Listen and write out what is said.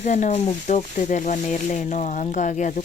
Season ಮುಗ್ದೋಗ್ತಿದೆ ಅಲ್ವಾ ನೇರಳೆ ಹಣ್ಣು, ಹಂಗಾಗಿ ಅದು.